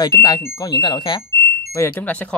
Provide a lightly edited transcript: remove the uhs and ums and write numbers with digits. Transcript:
Chúng ta có những cái lỗi khác. Bây giờ chúng ta sẽ.